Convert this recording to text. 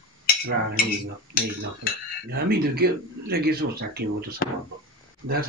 Rá 4 napra. Ja, mindenki, az egész ország kint volt a szabadban. De hát